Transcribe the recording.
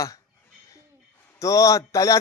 তো তাহলে।